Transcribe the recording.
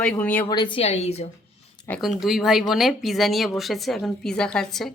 সবাই ঘুমিয়ে পড়েছি। আর এই যে এখন দুই ভাই বোনে পিৎজা নিয়ে বসেছে, এখন পিৎজা খাচ্ছে।